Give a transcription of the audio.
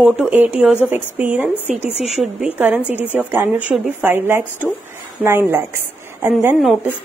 4 to 8 years of experience, CTC should be, current CTC of candidate should be 5 lakhs to 9 lakhs. And then notice.